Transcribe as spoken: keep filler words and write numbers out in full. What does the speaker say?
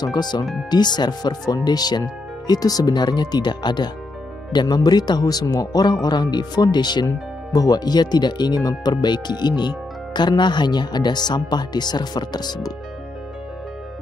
Nol di server Foundation itu sebenarnya tidak ada, dan memberitahu semua orang-orang di Foundation bahwa ia tidak ingin memperbaiki ini karena hanya ada sampah di server tersebut.